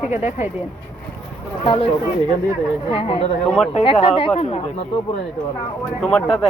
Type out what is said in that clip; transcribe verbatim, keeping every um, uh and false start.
থেকে দেখাই দিন তাহলে। এখান থেকে দেখে। হ্যাঁ, হ্যাঁ। একটা তোমারটাই দেখা দেখান না। আপনার তো পরে নিতে পারবেন। তোমারটা।